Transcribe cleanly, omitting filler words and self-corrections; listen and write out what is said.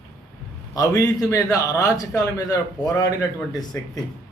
అవినీతి మీద, అరాచకాల మీద పోరాడినటువంటి శక్తి.